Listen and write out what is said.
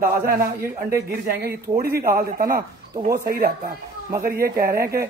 अंदाजा है ना ये अंडे गिर जाएंगे, ये थोड़ी सी डाल देता ना तो वो सही रहता, मगर ये कह रहे हैं कि।